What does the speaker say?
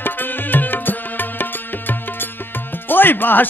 ওই।